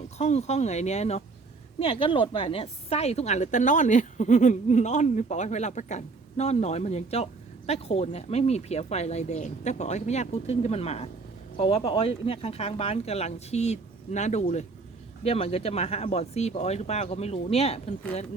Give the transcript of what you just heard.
ข้องไงเนี้ยเนาะ เนี่ยก็หลดมาเนี่ยไส้ทุกอันเลยแต่นอนเนี่ย นอนนี่ป้าอ้อยไม่รับประกันนอนน้อยมันยังเจาะแต่โคนเนี่ยไม่มีเพียไฟลายแดง แต่ป้าอ้อยก็ไม่อยากพูดถึงที่มันมา เพราะว่าป้าอ้อยเนี่ยข้างๆบ้านกำลังชีดน่าดูเลย เดี๋ยวมันก็จะมาหาบอดซี่ป้าอ้อยหรือเปล่าก็ไม่รู้เนี่ยเพื่อนๆ